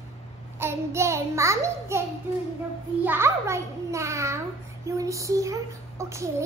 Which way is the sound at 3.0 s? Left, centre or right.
Centre.